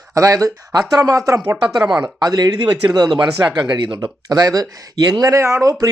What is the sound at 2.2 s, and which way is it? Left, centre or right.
Speech, right.